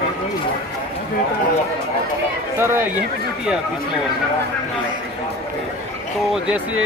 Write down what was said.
Sir यहीं पे duty है आपकी? तो जैसे।